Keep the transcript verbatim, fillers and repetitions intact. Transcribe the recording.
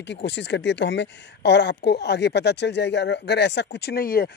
की कोशिश करती है तो हमें और आपको आगे पता चल जाएगा। अगर ऐसा कुछ नहीं है।